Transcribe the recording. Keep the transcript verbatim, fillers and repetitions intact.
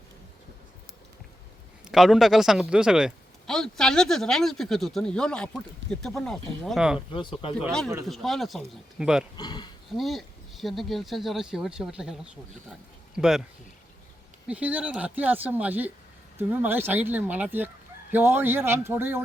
काढून टाकायला सांगत होते सगळे. अहो, चालतच रानच पिकत होतं ना. येऊन आफट तिथं पण नव्हता येऊन हां. पिकायला पिसवायला चालू झालं. बर. आणि शेण गेलं जरा शेवट शेवटला ह्याला सोडलं तर आम्ही. बर. मी हे जरा राहते असं माझी, तुम्ही मला सांगितले, मला ते एक हे बाबा हे रान थोडं एवढं.